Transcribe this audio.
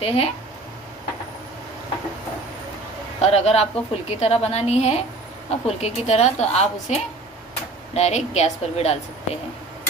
हैं। और अगर आपको फुल्की तरह बनानी है और फुल्के की तरह, तो आप उसे डायरेक्ट गैस पर भी डाल सकते हैं।